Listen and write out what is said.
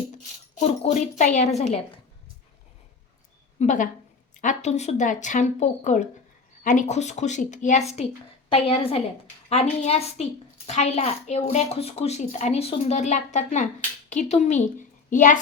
कुरकुरीत तयार झाल्यात. बघा, आतून सुद्धा छान पोकळ आणि खुसखुशीत या स्टिक तयार झाल्यात. आणि या स्टिक खायला एवढ्या खुसखुशीत आणि सुंदर लागतात ना की तुम्ही या.